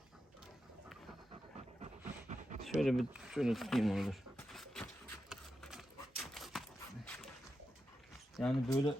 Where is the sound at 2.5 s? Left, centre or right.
Right.